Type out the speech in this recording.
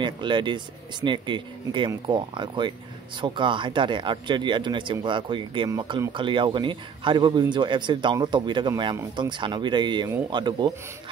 Ladies snake की game को अखोई सोका हाइतारे आर्चरी अदुना चिंबा अखोई गेम मखल मखल यावगनी। हारिबा विंजो एप से डाउनलोड तौबिरगा मयाम अंतंग सानबिरगा येंगु। अदुबु।